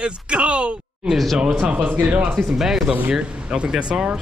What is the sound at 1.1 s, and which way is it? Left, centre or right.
Speech, right.